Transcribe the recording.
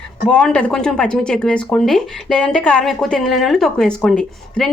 బాగుంటుంది. కొంచెం పచ్చిమిర్చి ఎక్కువ వేసుకోండి, లేదంటే కారం ఎక్కువ తినలేని వాళ్ళు తక్కువ వేసుకోండి.